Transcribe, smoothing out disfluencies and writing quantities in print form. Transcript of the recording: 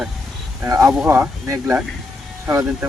আবহাওয়া মেঘলা, সারাদিন।